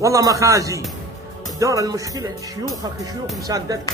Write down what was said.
والله مخازي. الدور المشكلة شيوخك شيوخ مساندتك.